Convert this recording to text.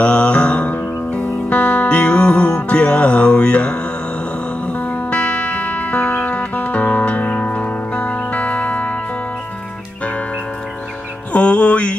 又飘摇。